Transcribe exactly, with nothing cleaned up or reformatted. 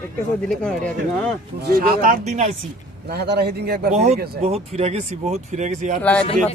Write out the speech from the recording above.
সাত আট দিন আইছি, বহুত বহুত ফিরে গেছি, বহুত ফিরে গেছি। আর।